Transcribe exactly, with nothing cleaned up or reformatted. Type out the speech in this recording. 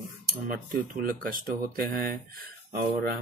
मृत्यु तुल्य कष्ट होते हैं और।